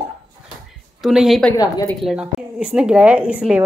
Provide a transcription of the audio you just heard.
तूने यहीं पर गिरा दिया, देख लेना। इसने गिराया इस लेवल।